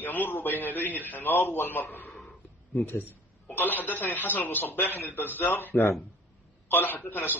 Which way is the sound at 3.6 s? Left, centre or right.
Left.